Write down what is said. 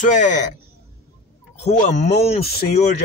Isso é Rua Monsenhor de